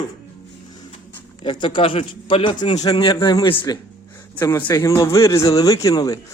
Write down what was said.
Як то кажуть, полёт инженерной мысли. Це ми все гімно вирізали, викинули.